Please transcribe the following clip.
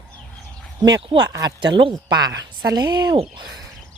แม่ครัวอาจจะลงป่าซะแล้ว